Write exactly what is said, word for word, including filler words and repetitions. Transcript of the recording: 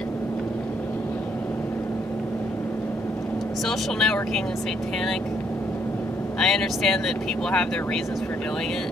Social networking is satanic. I understand that people have their reasons for doing it.